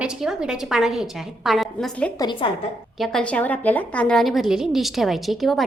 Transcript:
किंवा विड्याची पानं घ्यायची आहेत. पानं नसले तरी चालतात. या कलशावर आपल्याला तांदळाने भरलेली डिश ठेवायची किंवा.